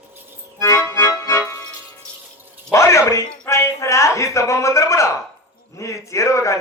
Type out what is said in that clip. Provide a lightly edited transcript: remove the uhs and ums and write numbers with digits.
భార్యమణి, ప్రాణేశ్వర, ఈ సభ మందిరమున నీ చేరువగా.